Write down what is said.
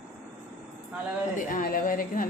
അലോവേരയ്ക്ക് നല്ല.